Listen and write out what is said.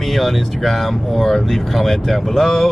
Me on Instagram or leave a comment down below.